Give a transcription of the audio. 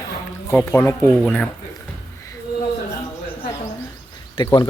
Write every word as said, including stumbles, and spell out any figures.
ขอพรหลวงปู่นะครับ แต่ก่อน